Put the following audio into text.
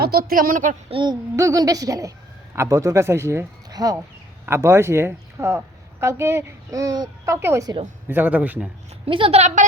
তোর থেকে মনে কর দুই গুণ বেশি খেলে। আব্বা তোর কাছে আইসে? হ। আব্বা আইসে? হ, কালকে হয়েছিল। মিছা কথা কইস না। মিশন তোর আব্বার।